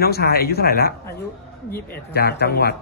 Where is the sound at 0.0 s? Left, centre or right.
Left.